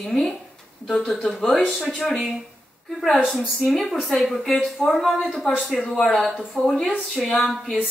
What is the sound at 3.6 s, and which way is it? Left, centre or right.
A woman's voice, centre.